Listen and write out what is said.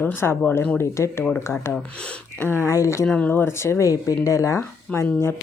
സബോളയും കൂടിയിട്ട് ഇട്ട് കൊടുക്കാം കേട്ടോ. അതിലേക്ക് നമ്മൾ കുറച്ച് വേപ്പിന്റെ ഇല, മഞ്ഞ.